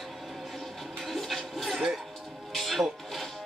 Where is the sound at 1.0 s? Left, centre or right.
Centre.